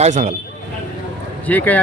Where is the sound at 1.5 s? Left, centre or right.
Centre.